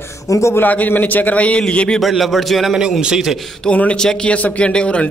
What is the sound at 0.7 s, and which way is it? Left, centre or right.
A man's voice, left.